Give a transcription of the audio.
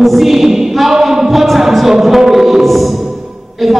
See how important your glory is. If